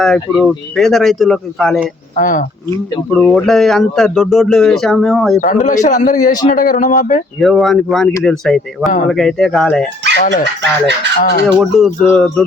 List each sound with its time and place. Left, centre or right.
0.0 s speech: centre
2.1 s a man's voice: left
3.1 s speech: centre
5.5 s a man's voice: left
7.3 s speech: centre
10.2 s a man's voice: left
10.6 s fowl: right
11.2 s a man's voice: left
11.4 s speech: centre